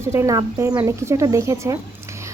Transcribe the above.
কিছুটাই নামবে, মানে কিছু একটা দেখেছে।